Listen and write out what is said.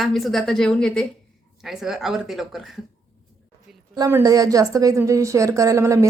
मी सुद्धा आता जेवून घेते आणि सगळं आवरते लवकर. मला मंडळी, आज जास्त काही तुमच्याशी शेअर करायला मला.